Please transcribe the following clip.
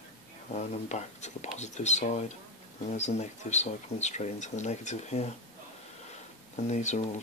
And I'm back to the positive side, and there's the negative side coming straight into the negative here. And these are all